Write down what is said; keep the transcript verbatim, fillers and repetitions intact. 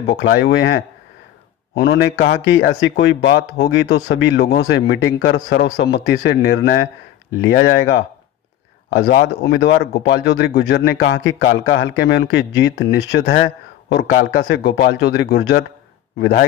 बौखलाए हुए हैं। उन्होंने कहा कि ऐसी कोई बात होगी तो सभी लोगों से मीटिंग कर सर्वसम्मति से निर्णय लिया जाएगा। आज़ाद उम्मीदवार गोपाल चौधरी गुर्जर ने कहा कि कालका हलके में उनकी जीत निश्चित है और कालका से गोपाल चौधरी गुर्जर विधायक।